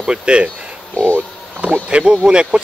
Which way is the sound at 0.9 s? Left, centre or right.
Left.